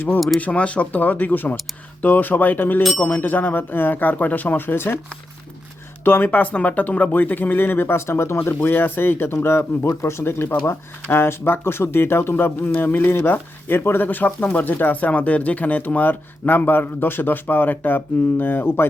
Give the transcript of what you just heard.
বহুব্রীহি সমাস, সপ্তাহ দ্বিগু সমাস। তো সবাই এটা মিলিয়ে কমেন্টে জানাবা কার কয়টা সমাস হয়েছে। তো আমি 5 নাম্বারটা তোমরা বই থেকে মিলিয়ে নেবে, 5 নাম্বার তোমাদের বইয়ে আছে, এটা তোমরা বোর্ড প্রশ্ন দেখলে পাবা। বাক্য শুদ্ধি এটাও তোমরা মিলিয়ে নিবা। এরপরে দেখো 7 নম্বর যেটা আছে আমাদের, যেখানে তোমার নাম্বার 10-এ 10 পাওয়ার একটা উপায়।